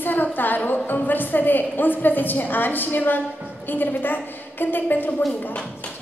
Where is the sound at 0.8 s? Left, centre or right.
Left.